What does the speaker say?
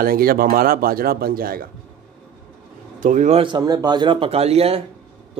लेंगे जब हमारा बाजरा बन जाएगा। तो व्यूअर्स, हमने बाजरा पका लिया है। तो।